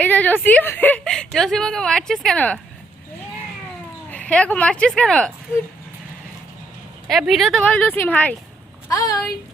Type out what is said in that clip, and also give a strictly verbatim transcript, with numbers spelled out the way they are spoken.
এই যে জসিম, জসিম ওকে মারছিস কেন? এরকম মারছিস কেন? এ ভিডিওতে বল জসিম, হাই। হাই।